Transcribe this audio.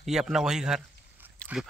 ये अपना वही घर जो।